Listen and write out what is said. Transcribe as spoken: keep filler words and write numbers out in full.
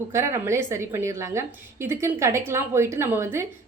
குக்கரை நம்மளே சரி பண்ணிடலாங்க. இதுக்குன்னு கடைக்கெலாம் போயிட்டு நம்ம வந்து